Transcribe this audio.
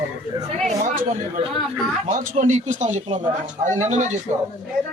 సరే. మార్చుకోండి, మార్చుకోండి, ఇప్పిస్తామని చెప్పినాం మేడం. అది నిన్ననే చెప్పాం.